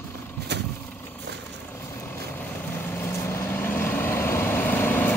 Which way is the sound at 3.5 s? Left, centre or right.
Left.